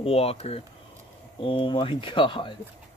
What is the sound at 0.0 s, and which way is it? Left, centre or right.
Speech, left.